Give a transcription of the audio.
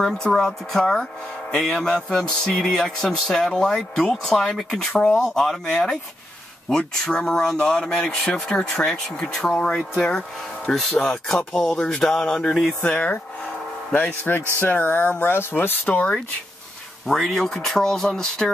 Trim throughout the car, AM, FM, CD, XM satellite, dual climate control, automatic, wood trim around the automatic shifter, traction control right there. There's cup holders down underneath there. Nice big center armrest with storage. Radio controls on the steering.